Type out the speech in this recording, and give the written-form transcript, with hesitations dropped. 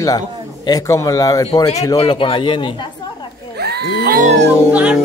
Es como el pobre Chilolo con la Jenny.